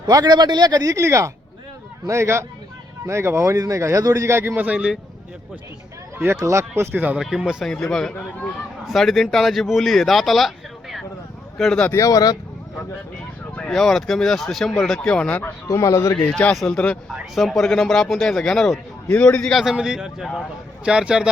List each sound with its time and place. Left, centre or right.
0.1 s speech: right
4.5 s speech: centre
6.1 s speech: right
6.9 s speech: right
7.2 s speech: centre
7.7 s speech: centre
11.9 s speech: left
13.7 s speech: centre
15.6 s speech: left
16.1 s speech: centre
17.3 s speech: centre
19.0 s speech: left
19.7 s a man's voice: centre